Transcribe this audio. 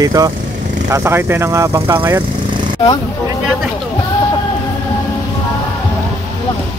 Dito, sasakay tayo ng bangka ngayon.